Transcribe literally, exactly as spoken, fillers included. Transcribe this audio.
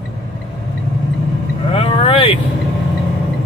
All right.